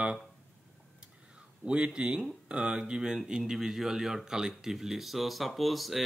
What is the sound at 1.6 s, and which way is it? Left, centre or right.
Speech, right.